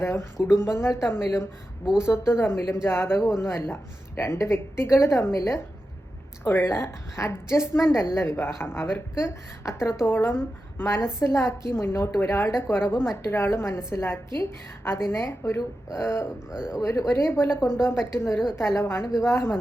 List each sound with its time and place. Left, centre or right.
0.0 s a woman's voice: left
16.5 s speech: centre
16.8 s a woman's voice: left
19.0 s speech: centre
19.3 s a woman's voice: left